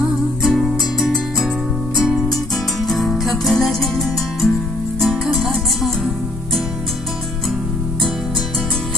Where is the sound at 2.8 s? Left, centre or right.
Centre.